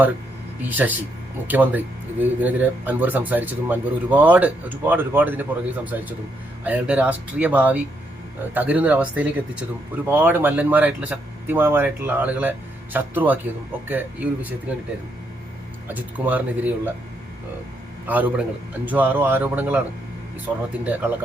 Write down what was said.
P Sasi മുഖ്യമന്ത്രി ഇതിനെതിരെ അൻവർ സംസാരിച്ചതും അൻവർ ഒരുപാട് ഒരുപാട് ഒരുപാട് ഇതിന്റെ പുറകെ സംസാരിച്ചതും അയാളുടെ രാഷ്ട്രീയ ഭാവി തകരുന്നൊരവസ്ഥയിലേക്ക് എത്തിച്ചതും ഒരുപാട് മല്ലന്മാരായിട്ടുള്ള ശക്തിമാന്മാരായിട്ടുള്ള ആളുകളെ ശത്രുവാക്കിയതും ഒക്കെ ഈ ഒരു വിഷയത്തിന് വേണ്ടിയിട്ടായിരുന്നു. അജിത് കുമാറിനെതിരെയുള്ള ആരോപണങ്ങൾ, 5ഓ 6ഓ ആരോപണങ്ങളാണ് ഈ സ്വർണത്തിന്റെ.